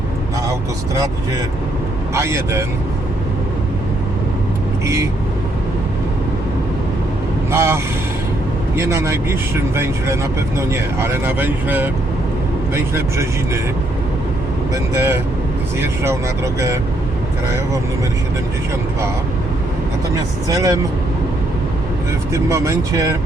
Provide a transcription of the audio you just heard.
Na autostradzie A1 i nie na najbliższym węźle, na pewno nie, ale na węźle Brzeziny będę zjeżdżał na drogę krajową numer 72. Natomiast celem w tym momencie